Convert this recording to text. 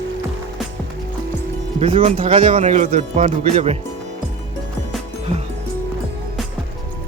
বেশিক্ষণ থাকা যাবে না এগুলোতে, পা ঢুকে যাবে।